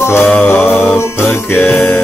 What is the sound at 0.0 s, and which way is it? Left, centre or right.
Music, left.